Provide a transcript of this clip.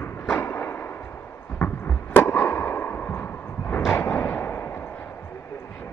(no speech)